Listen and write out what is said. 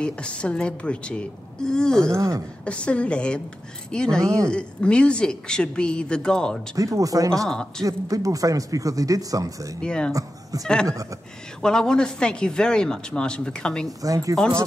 A celebrity. Ugh, a celeb. You know, music should be the god. People were famous. Art. Yeah, people were famous because they did something. Yeah. Well, I want to thank you very much, Martin, for coming Thank you onto